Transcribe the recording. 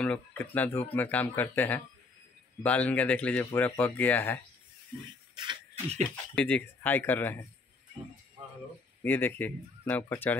हम लोग कितना धूप में काम करते हैं। बाल इनका देख लीजिए पूरा पक गया है। जी हाई कर रहे हैं। ये देखिए इतना ऊपर चढ़े।